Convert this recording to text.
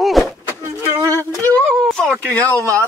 Fucking hell, maat.